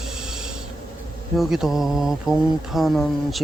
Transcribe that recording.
여기도 봉판은.